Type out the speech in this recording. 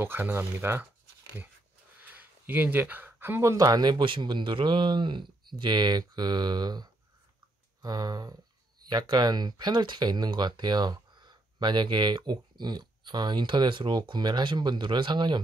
가능합니다. 이게 이제 한 번도 안 해보신 분들은 이제 약간 페널티가 있는 것 같아요. 만약에 인터넷으로 구매를 하신 분들은 상관이 없.